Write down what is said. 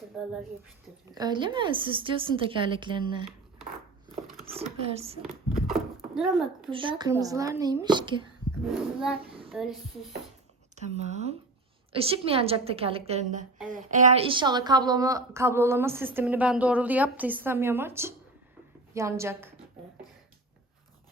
Buraları yapıştırıyorum. Öyle mi? Süslüyorsun tekerleklerini. Süpersin. Dur ama Şu kıpırdatma. kırmızılar neymiş ki? Kırmızılar böyle süs. Tamam. Işık mı yanacak tekerleklerinde? Evet. Eğer inşallah kablolama sistemini ben doğrulu yaptıysam Yamaç yanacak. Evet.